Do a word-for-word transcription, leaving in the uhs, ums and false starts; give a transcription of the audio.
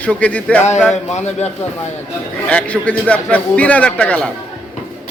একশো কেজিতে আপনার মানে ব্যবসা নাই। একশো কেজিতে আপনার তিন হাজার টাকা লাভ।